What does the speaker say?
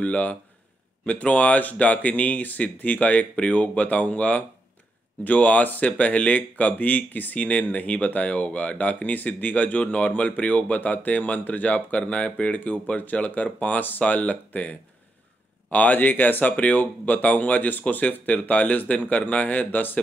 मित्रों, आज डाकिनी सिद्धि का एक प्रयोग बताऊंगा जो आज से पहले कभी किसी ने नहीं बताया होगा। डाकिनी सिद्धि का जो नॉर्मल प्रयोग बताते हैं, मंत्र जाप करना है पेड़ के ऊपर चढ़कर, 5 साल लगते हैं। आज एक ऐसा प्रयोग बताऊंगा जिसको सिर्फ 43 दिन करना है, 10 से